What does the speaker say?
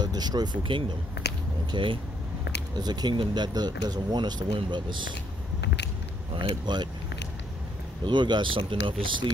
destroyful kingdom, okay? It's a kingdom that doesn't want us to win, brothers. All right, but the Lord got something up his sleeve.